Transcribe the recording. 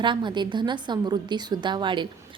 घरामध्ये धनसमृद्धीसुद्धा वाढेल.